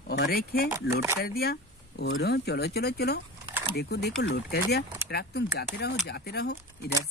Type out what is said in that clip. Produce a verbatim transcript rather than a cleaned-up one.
और एक है, लोड कर दिया। और चलो चलो चलो, देखो देखो लोड कर दिया। ट्रक तुम जाते रहो जाते रहो इधर।